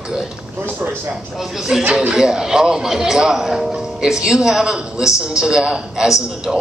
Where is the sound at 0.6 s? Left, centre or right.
Right.